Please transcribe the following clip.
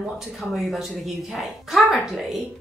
Want to come over to the UK. Currently,